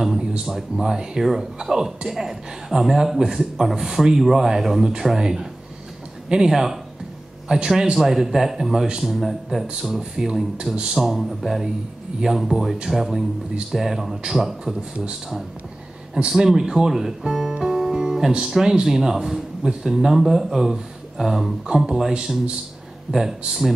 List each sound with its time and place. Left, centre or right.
0.5 s a man's voice: centre
9.1 s a man's voice: centre
16.3 s a man's voice: centre